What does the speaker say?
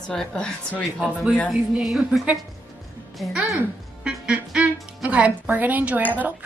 That's what we call them, yeah. Lucy's name. Okay, we're gonna enjoy our little